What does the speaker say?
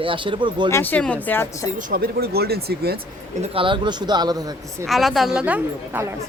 অ্যাশের উপর গোল্ডেন অ্যাশের মধ্যে, আচ্ছা। এগুলো সবের উপরে গোল্ডেন সিকোয়েন্স, কিন্তু কালারগুলো শুধু আলাদা থাকতেছে। আলাদা আলাদা কালার।